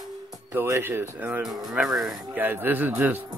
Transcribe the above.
Delicious. And remember, guys, this is just